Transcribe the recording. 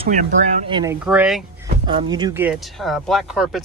Between a brown and a gray. You do get black carpets.